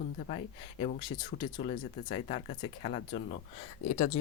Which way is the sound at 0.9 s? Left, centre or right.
Centre.